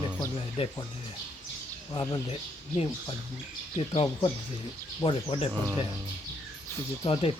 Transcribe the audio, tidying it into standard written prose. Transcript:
ได้ผลเลย ได้ผลเลย ว่ามันได้ยิ่งติดต่อคนสิบ่ได้ผล ได้ผลแท้ ติดต่อได้